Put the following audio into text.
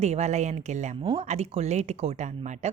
దేవాలయానికి వెళ్ళాము. అది కొల్లేటి కోట అన్నమాట.